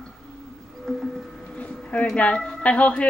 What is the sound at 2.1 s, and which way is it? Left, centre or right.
Speech, left.